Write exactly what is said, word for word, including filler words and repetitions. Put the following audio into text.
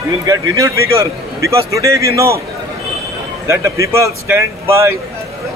We will get renewed vigor because today we know that the people stand by.